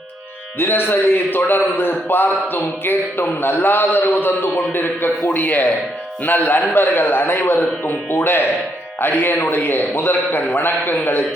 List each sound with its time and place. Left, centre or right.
0.6 s a man's voice: left